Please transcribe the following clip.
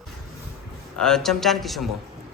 चमचा आणखी शंभू.